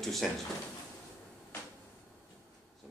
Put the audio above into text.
2 cents.